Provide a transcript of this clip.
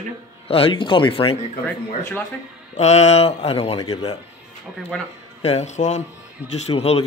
You can call me Frank. You come from where? What's your last name? I don't want to give that. Okay, why not? Yeah, well, I'm just doing public.